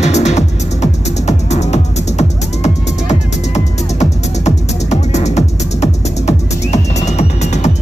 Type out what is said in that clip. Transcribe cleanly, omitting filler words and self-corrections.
(no speech)